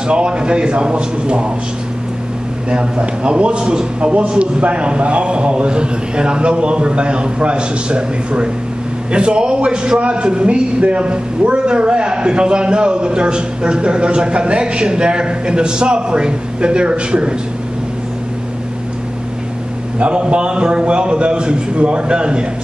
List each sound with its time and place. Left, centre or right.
0.1 s a man's voice: right
2.7 s a man's voice: right
20.0 s a man's voice: right